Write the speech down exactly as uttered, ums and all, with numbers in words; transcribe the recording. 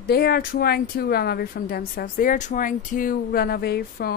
They are trying to run away from themselves. They are trying to run away from.